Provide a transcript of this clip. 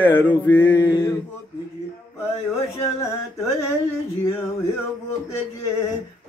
Quero ver. Eu vou pedir, Pai Oxalá, toda religião, eu vou pedir.